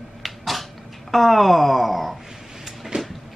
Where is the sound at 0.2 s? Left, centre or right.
Centre.